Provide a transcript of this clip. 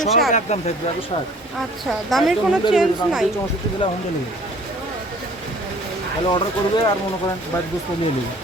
সব একদম থাকবে 160। আচ্ছা, দামের কোনো চেঞ্জ নাই। 64 জেলা হোম ডেলিভারি। তাহলে অর্ডার করবে আর মনে করেন বাইক বস্তা নিয়ে নেবে।